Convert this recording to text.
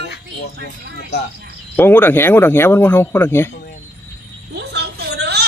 โอ้ งูดังแห งูดังแห งูเห่า งูดังแห งูสองตัวเด้อ